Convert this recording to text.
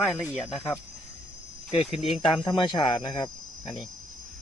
รายละเอียดนะครับ เกิดขึ้นเองตามธรรมชาตินะครับ อันนี้